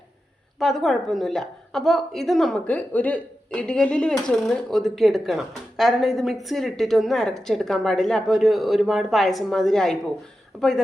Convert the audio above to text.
അപ്പോൾ അത് കുഴപ്പമൊന്നുമില്ല. അപ്പോൾ ഇത് നമുക്ക് ഒരു ഇടികല്ലിൽ വെച്ചൊന്ന് ഒതുക്കിയെടുക്കണം. കാരണം ഇത് മിക്സിയിലിട്ടിട്ടൊന്നും അരച്ചെടുക്കാൻ പാടില്ല. അപ്പോൾ ഒരുപാട് പായസം മാതിരി ആയിപ്പോവും. അപ്പോൾ ഇത്.